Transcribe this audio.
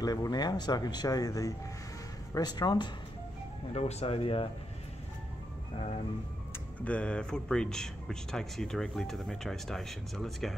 Level now, so I can show you the restaurant and also the footbridge, which takes you directly to the metro station. So let's go.